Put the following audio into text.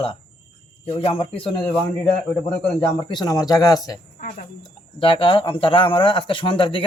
যে ওই যে আমার পিছনে যে বাউন্ডারিটা, ওইটা মনে করেন যে আমার পিছনে আমার জায়গা আছে, জায়গা তারা আমরা আজকে সন্ধ্যার দিকে।